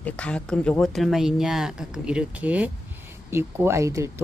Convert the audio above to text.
가끔 요것들만 있냐, 가끔 이렇게 입고 아이들도.